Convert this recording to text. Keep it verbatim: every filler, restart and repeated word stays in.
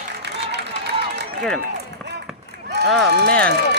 Get him. Oh, man.